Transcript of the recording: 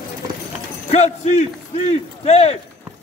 Consistität!